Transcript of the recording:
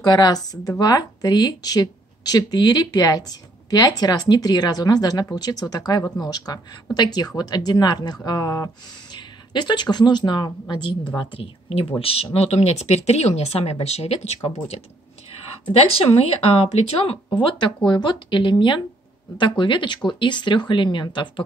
Раз, два, три, четыре, пять. 5 раз, не 3 раза. У нас должна получиться вот такая вот ножка. Вот таких вот одинарных листочков нужно 1, 2, 3, не больше. Ну вот у меня теперь 3, у меня самая большая веточка будет. Дальше мы плетем вот такой вот элемент, такую веточку из 3 элементов.